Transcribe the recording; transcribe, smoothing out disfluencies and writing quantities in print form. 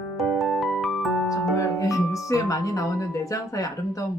정말 뉴스에 많이 나오는 내장사의 아름다운.